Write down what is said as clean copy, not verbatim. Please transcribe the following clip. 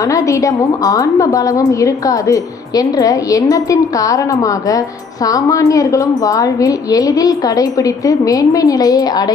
மனதிடமும் ஆன்ம பலமும் இருக்காது என்ற எண்ணத்தின் காரணமாக சாமானியர்களும் வாழ்வில் எளிதில் கடைபிடித்து மேன்மை நிலையை.